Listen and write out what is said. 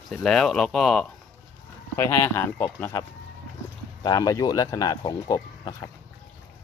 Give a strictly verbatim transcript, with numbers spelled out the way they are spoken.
เสร็จแล้วเราก็ ค่อยให้อาหารกบนะครับ ตามอายุและขนาดของกบนะครับ